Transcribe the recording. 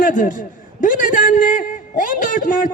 Bu nedenle 14 Mart.